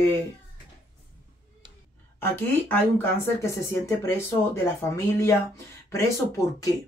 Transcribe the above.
Aquí hay un cáncer que se siente preso de la familia. ¿Preso por qué?